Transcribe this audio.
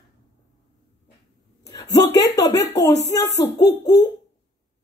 Vɔ ke tɔ be conscience kuku.